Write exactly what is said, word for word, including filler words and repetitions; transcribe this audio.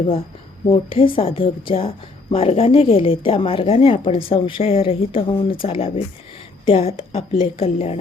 तेव्हा मोठे साधक ज्या मार्गाने गेले त्या मार्गाने आपण संशयरहित होऊन चालावे, त्यात आपले कल्याण.